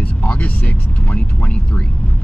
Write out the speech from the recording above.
It's August 6th, 2023.